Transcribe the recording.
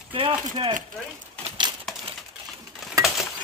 Stay off his head. Ready?